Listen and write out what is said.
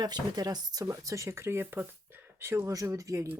Sprawdźmy teraz, co się kryje pod... się ułożyły dwie linie.